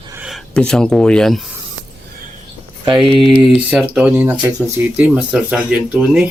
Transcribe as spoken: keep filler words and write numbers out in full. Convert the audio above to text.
Pinsan ko yan. Kay Sir Tony ng Quezon City, Master Sergeant Tony.